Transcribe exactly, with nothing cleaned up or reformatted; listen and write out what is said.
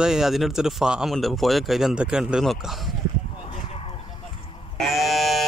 അതിനടുത്തൊരു ഫാമുണ്ട്, പോയ കാര്യം എന്തൊക്കെ ഉണ്ട് നോക്കാം.